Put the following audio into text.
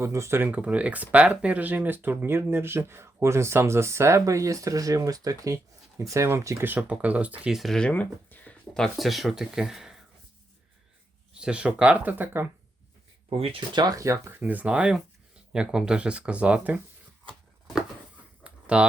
Одну сторінку про експертний режим є, турнірний режим, кожен сам за себе є режим ось такий. І це я вам тільки що показав, ось такі є режими. Так, це що таке? Це що, карта така? По відчуттях, як не знаю, як вам даже сказати. Так.